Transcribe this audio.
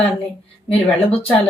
మీరు వెళ్ళబుచ్చాలి.